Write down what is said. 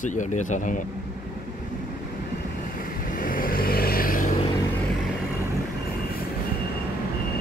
有列车通过。